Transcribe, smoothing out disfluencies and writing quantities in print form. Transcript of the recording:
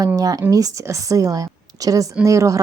Місць сили. Через.